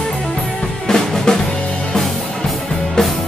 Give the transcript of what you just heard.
(no speech)